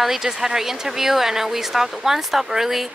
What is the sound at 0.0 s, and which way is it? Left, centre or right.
Speech, centre.